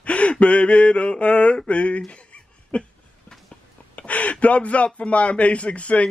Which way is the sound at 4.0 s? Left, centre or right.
Left.